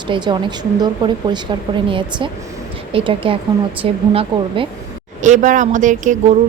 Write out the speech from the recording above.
এই যে অনেক সুন্দর করে পরিষ্কার করে নিয়েছে, এটাকে এখন হচ্ছে ভুনা করবে। এবার আমাদেরকে গরুর